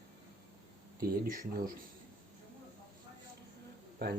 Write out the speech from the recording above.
Diye düşünüyorum. Ben.